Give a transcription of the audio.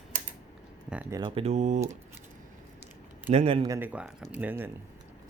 นะเดี๋ยวเราไปดู เนื้อเงินกันดีกว่าครับเนื้อเงิน